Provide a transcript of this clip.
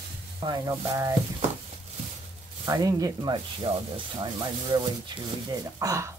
Final bag. I didn't get much, y'all, this time. I really, truly didn't. Ah!